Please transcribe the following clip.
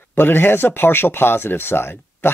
But it has a partial positive side, the